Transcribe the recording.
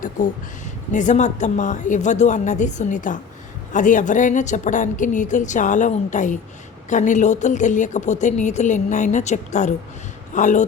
నిజం అత్తమ్మా, ఇవ్వదు అన్నది సునీత. అది ఎవరైనా చెప్పడానికి నీతులు చాలా ఉంటాయి. కానీ లోతులు తెలియకపోతే నీతులు ఎన్నైనా చెప్తారు. ఆ.